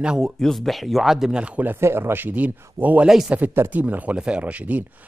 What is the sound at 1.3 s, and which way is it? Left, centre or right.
Speech, right.